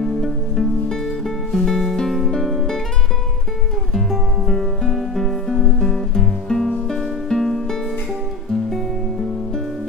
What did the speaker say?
(no speech)